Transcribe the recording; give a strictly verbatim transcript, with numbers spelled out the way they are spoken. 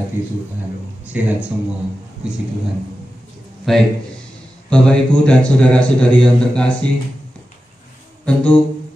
Tuhan, sehat semua, puji Tuhan. Baik, Bapak Ibu dan saudara-saudari yang terkasih, tentu.